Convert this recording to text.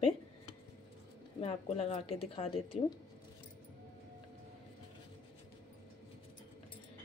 पे मैं आपको लगा के दिखा देती हूँ।